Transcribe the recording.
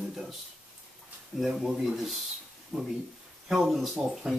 The dust. And that will be held in this little plane.